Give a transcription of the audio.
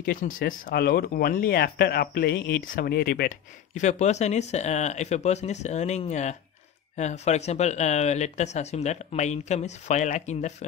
Cess allowed only after applying 87A rebate. If a person is earning, for example, let us assume that my income is 5 lakh in the